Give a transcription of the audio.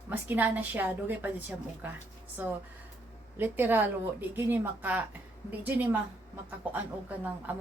Mas kinana siya, dugay pa jud siya muga. So literal di gini makakuan og kanang.